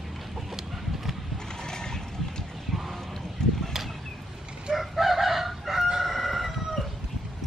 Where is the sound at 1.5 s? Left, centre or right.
Left.